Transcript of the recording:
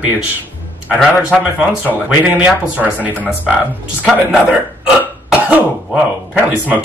Beach. I'd rather just have my phone stolen. Waiting in the Apple Store isn't even this bad. Just got another. Oh, whoa. Apparently smoked.